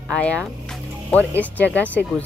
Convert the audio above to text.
आया और इस जगह से गुजरा।